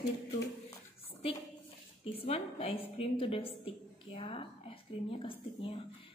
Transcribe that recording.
Need to stick this one, the ice cream to the stick ya, es krimnya ke sticknya.